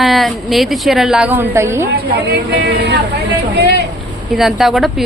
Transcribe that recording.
నేతి చీరల్లాగా ఉంటాయి. ఇదంతా కూడా.